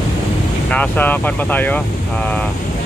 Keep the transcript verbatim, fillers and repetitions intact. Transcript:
Nasa kwan ba tayo? Ah,